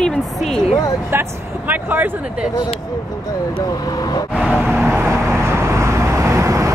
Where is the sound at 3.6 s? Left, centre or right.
Left.